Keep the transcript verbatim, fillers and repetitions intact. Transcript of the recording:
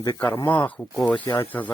Кормах, у когось яйця.